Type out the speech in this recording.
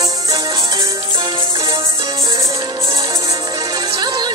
শ্রাবণ।